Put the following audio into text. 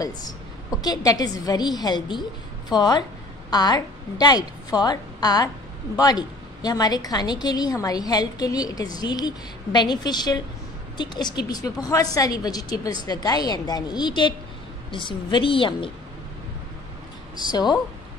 Okay, that is very healthy for our diet, for our body. ये हमारे खाने के लिए, हमारी हेल्थ के लिए it is really beneficial. ठीक, इसके बीच में बहुत सारी वेजिटेबल्स लगाई and then eat it, it's very yummy. So.